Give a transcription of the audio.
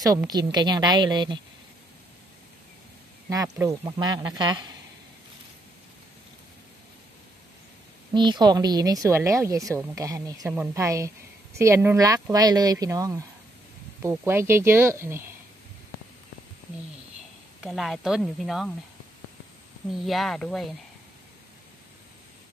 สมกินก็ยังได้เลยนี่ น่าปลูกมากๆ นะคะ มีของดีในสวนแล้วยายสมกะนี่ สมุนไพร สิอนุรักษ์ไว้เลยพี่น้อง ปลูกไว้เยอะๆ นี่ นี่ก็หลายต้นอยู่พี่น้องนะ มีหญ้าด้วยนะ